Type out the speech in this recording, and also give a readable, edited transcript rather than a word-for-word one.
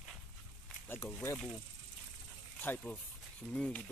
Like a rebel type of community.